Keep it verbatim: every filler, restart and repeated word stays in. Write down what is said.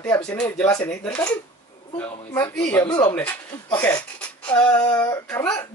Nanti habis ini jelasin nih. Dari tadi lu Nggak ngomongin Steve. Ma- iya Bagus. Belum nih. Oke. Eh, karena.